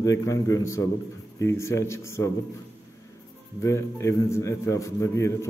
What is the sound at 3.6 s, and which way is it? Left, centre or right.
Speech, centre.